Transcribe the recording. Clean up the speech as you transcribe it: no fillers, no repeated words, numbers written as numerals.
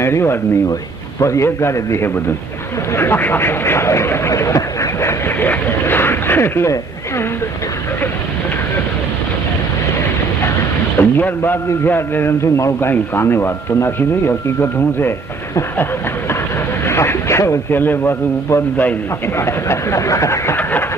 રિવાજ નહીં હોય, પછી એક હારે દેહે બધું. એટલે 11-12 દી થયા એટલે એમથી મારું કાંઈ કાને વાત તો નાખી દઈ, હકીકત શું છે? છેલ્લે પાછું ઉપાધિ થાય નહીં.